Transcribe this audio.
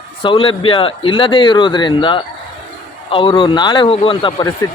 ಸೌಲಭ್ಯ ಇಲ್ಲದೇ ಇರುವುದರಿಂದ ಅವರು ನಾಳೆ ಹೋಗುವಂಥ ಪರಿಸ್ಥಿತಿ.